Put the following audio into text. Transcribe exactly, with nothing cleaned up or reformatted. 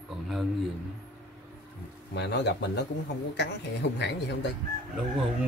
Còn hơn gì nữa. Mà nó gặp mình nó cũng không có cắn hay hung hãn gì không Tư? Đâu có hung.